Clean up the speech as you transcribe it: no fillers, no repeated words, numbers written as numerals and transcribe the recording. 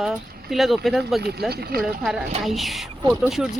तिला झोपेतच बघितलं. ती थोडंफार काही फोटोशूट.